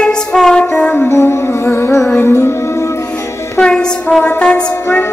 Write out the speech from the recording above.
Praise for the morning, praise for the spring.